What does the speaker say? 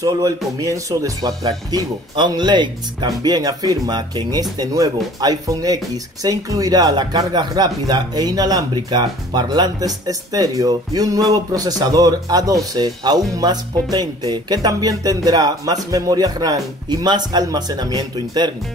Solo el comienzo de su atractivo. OnLeaks también afirma que en este nuevo iPhone X se incluirá la carga rápida e inalámbrica, parlantes estéreo y un nuevo procesador A12 aún más potente que también tendrá más memoria RAM y más almacenamiento interno.